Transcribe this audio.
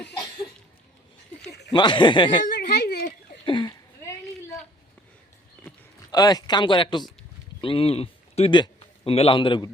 ওই কাম কর একটু, তুই দে মেলা হন্দরে।